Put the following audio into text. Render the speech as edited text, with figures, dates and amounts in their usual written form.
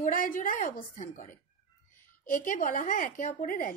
জোড়ায় জোড়ায় অবস্থান করে। একে বলা হয় একে অপরের।